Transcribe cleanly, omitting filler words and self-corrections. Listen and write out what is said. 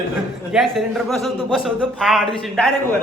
Gas cylinder बसवतो बसवतो, फाड दिसून डायरेक्ट वर.